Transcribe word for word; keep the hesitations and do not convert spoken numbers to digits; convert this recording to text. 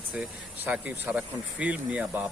সাকিব সারাক্ষণ ফিল্ম নিয়ে।